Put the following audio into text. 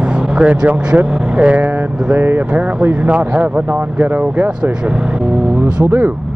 Grand Junction, and they apparently do not have a non-ghetto gas station. This will do.